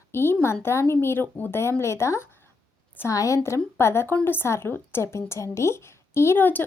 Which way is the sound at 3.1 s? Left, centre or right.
Left.